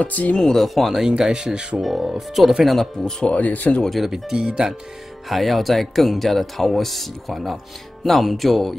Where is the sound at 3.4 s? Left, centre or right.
Left.